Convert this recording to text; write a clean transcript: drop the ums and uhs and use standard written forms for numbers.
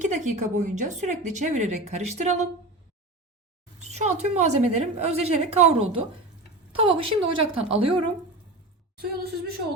2 dakika boyunca sürekli çevirerek karıştıralım. Şu an tüm malzemelerim özleşerek kavruldu. Tavamı şimdi ocaktan alıyorum. Suyunu süzmüş olduğum